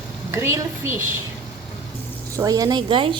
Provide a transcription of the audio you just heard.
Grill fish. So ayan na guys.